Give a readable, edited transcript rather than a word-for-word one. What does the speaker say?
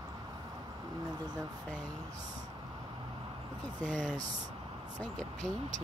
Another little face. Look at this. It's like a painting.